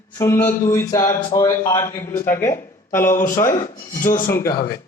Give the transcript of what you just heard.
0, 2, 4, 6, 8 এগুলো থাকে তাহলে অবশ্যই জোড় সংখ্যা হবে।